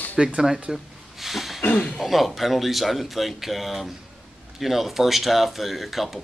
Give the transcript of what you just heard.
Big tonight too? Oh no, penalties. I didn't think, the first half, a couple.